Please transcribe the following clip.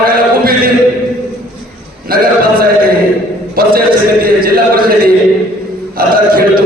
खूप येतील, नगरपंचायत आहे, पंचायत समिती आहे, जिल्हा परिषद आहे. आता खेळ.